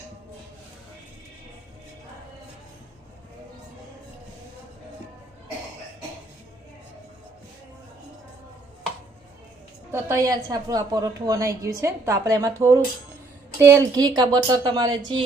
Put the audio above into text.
તો તૈયાર છે આપણું આ પરોઠું બનાવી ગયું છે. તો આપણે એમાં થોડું તેલ, ઘી કા બટર તમારે જે.